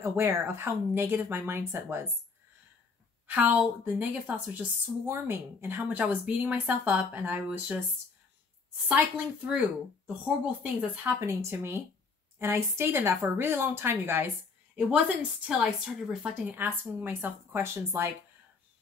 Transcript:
Aware of how negative my mindset was, how the negative thoughts were just swarming and how much I was beating myself up, and I was just cycling through the horrible things that's happening to me. And I stayed in that for a really long time, you guys. It wasn't until I started reflecting and asking myself questions like,